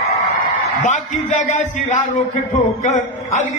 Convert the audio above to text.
बाकी जगाशी रा रोख ठोक अगदी.